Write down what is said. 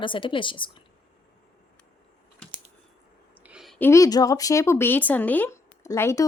Orders అయితే place చేసుకోండి. ఇవి drop shape beads అండి. లైట్.